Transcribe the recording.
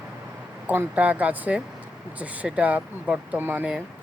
Contract আছে, সেটা বর্তমানে।